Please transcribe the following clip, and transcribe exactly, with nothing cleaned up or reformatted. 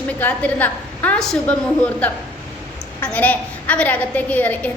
കാത്തിരുന്ന ആ ശുഭമുഹൂർത്തം. അങ്ങനെ അവരകത്തേക്ക് കയറി.